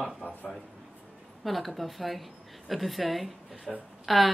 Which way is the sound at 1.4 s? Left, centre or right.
Centre.